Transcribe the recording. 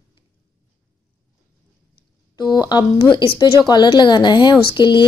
तो अब इस पे जो कॉलर लगाना है उसके लिए